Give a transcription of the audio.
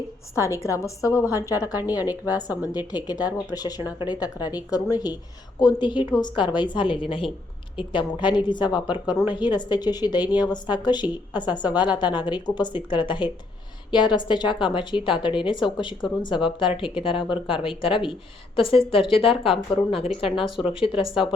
स्थानिक ग्रामस्थ व वाहनचालकांनी अनेक वेळा संबंधित ठेकेदार व प्रशासनाकडे तक्रारी करूनही कोणतीही ठोस कारवाई झालेली नाही. इतक्या मोठ्या निधीचा वापर करूनही रस्त्याची अशी दयनीय अवस्था कशी, असा सवाल आता नागरिक उपस्थित करत आहेत. या रस्त्याच्या कामाची तातडीने चौकशी करून जबाबदार ठेकेदारावर कारवाई करावी, तसेच दर्जेदार काम करून नागरिकांना सुरक्षित रस्ता.